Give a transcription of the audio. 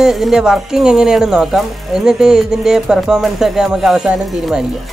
ഇതിന്റെ വർക്കിംഗ് എങ്ങനെയാണെന്ന് നോക്കാം. എന്നിട്ട് ഇതിന്റെ പെർഫോമൻസ് ഒക്കെ നമുക്ക് അവസാനം തീരുമാനിക്കാം.